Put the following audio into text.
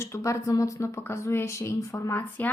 Tu bardzo mocno pokazuje się informacja.